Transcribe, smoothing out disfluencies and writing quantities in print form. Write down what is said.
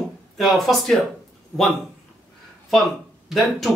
First year 1, 1, then 2.